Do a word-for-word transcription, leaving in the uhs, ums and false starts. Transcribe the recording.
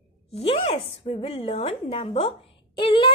Yes, we will learn number eleven.